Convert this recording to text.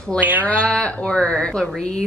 Clara or Clarice.